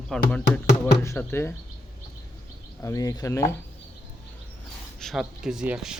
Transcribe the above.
Fermented খাবারের সাথে আমি এখানে 7 কেজি 100।